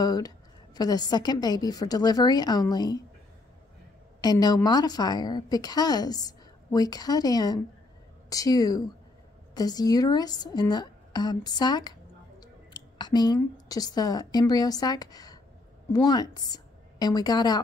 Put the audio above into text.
For the second baby for delivery only and no modifier because we cut in to this uterus and the sac, I mean just the embryo sac once, and we got out.